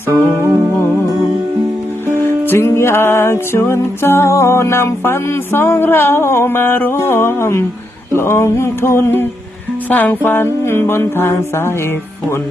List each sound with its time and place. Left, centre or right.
2.5 s music: left
9.9 s music: left